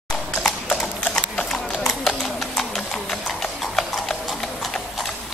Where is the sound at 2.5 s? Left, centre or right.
Centre.